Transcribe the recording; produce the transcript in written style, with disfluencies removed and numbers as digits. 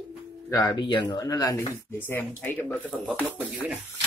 Rồi bây giờ ngửa nó lên để xem thấy cái phần bóp nút bên dưới nè.